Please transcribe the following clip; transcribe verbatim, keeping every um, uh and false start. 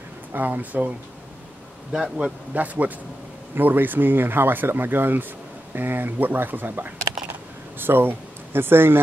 Um, so that what that's what motivates me and how I set up my guns and what rifles I buy. So in saying that,